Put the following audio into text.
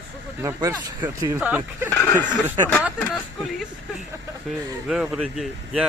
На першу годину. Так. Куштувати наш куліш. Добре, дякую.